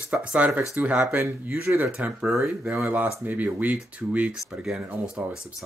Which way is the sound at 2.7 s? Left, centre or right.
Right.